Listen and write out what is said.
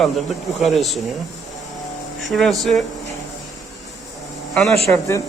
Kaldırdık, yukarı ısınıyor. Şurası ana şartel.